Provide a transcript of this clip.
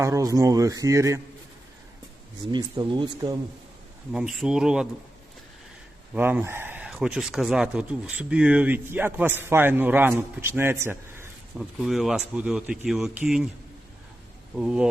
Агро знову в ефірі з міста Луцька, Мамсурова. Вам хочу сказати, от собі уявіть, як у вас файно ранок почнеться, от коли у вас буде отакий окінь.